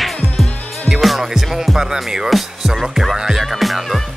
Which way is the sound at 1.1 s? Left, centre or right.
Centre.